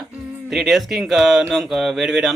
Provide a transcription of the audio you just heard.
3 డేస్కి ఇంకా నువ్వు ఇంకా వేడి వేడి.